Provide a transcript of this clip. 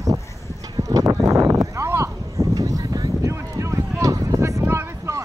Noah! You and Stewie swap in the second row this side.